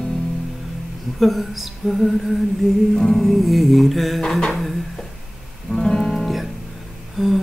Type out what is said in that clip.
Was what I needed. Yeah.